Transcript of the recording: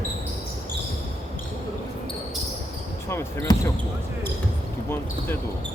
처음에 3명 쉬었고 두 번째도.